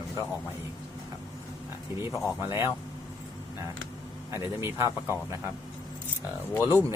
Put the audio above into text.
มันก็ออกมาเองนะครับทีนี้พอออกมาแล้ว นะ เดี๋ยวจะมีภาพประกอบนะครับ volume.